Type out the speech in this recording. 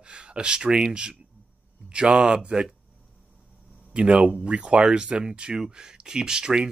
a strange job that, you know, requires them to keep strange